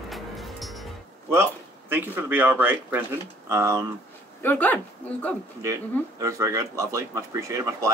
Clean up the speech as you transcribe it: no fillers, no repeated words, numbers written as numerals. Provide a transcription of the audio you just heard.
Well, thank you for the BR break, Brenton. It was good. It was good. Indeed. It was very good. Lovely. Much appreciated. Much obliged.